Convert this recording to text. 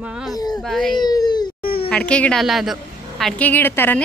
ಬಾಯ್. ಅಡಿಕೆ ಗಿಡ ಅಲ್ಲ ಅದು, ಅಡಿಕೆ ಗಿಡ ಥರನೇ.